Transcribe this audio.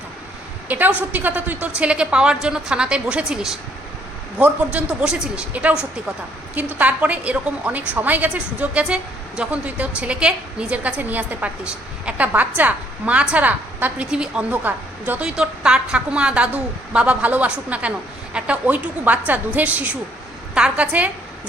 এটাও সত্যি কথা, তুই তোর ছেলেকে পাওয়ার জন্য থানাতে বসেছিলিস, ভোর পর্যন্ত বসেছিলিস, এটাও সত্যি কথা। কিন্তু তারপরে এরকম অনেক সময় গেছে, সুযোগ গেছে, যখন তুই তোর ছেলেকে নিজের কাছে নিয়ে আসতে পারতিস। একটা বাচ্চা মা ছাড়া তার পৃথিবী অন্ধকার, যতই তোর তার ঠাকুমা দাদু বাবা ভালোবাসুক না কেন, একটা ওইটুকু বাচ্চা দুধের শিশু, তার কাছে।